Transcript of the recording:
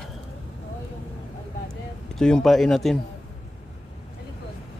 Ito yung pain natin.